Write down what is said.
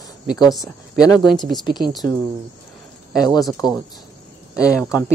Because we are not going to be speaking to what's it called? Campaign.